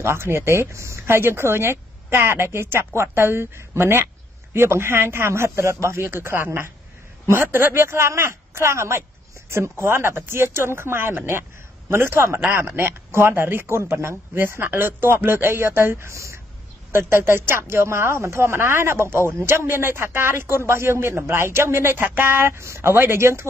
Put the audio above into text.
ទាំងអស់គ្នាទេ។ ហើយយើងឃើញហើយ ការដែលគេចាប់គាត់ទៅម្នាក់ វាបង្ហាញថាមហិទ្ធិឫទ្ធិរបស់វាគឺខ្លាំងណាស់ មហិទ្ធិឫទ្ធិវាខ្លាំងណាស់។ ខ្លាំងអាម៉េច? គ្រាន់តែប្រជាជនខ្មែរម្នាក់ មនុស្សធម្មតាម្នាក់ គ្រាន់តែរិះគន់ប៉ុណ្ណឹង វាថ្នាក់លើកទ័ពលើកអីយកទៅចាប់យកមក មិនធម្មតាណាបងប្អូន។ អញ្ចឹងមានន័យថាការរិះគន់របស់យើងមានតម្លៃ អញ្ចឹងមានន័យថាការអ្វីដែលយើងធ្វើ